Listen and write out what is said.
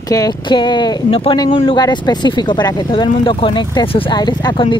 Que es que no ponen un lugar específico para que todo el mundo conecte sus aires acondicionados.